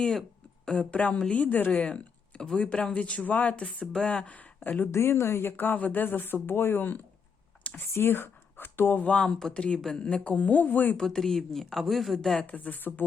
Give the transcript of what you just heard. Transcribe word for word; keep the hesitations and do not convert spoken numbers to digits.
Е, Прям лідери, ви прям відчуваєте себе людиною, яка веде за собою всіх, хто вам потрібен. Не кому ви потрібні, а ви ведете за собою.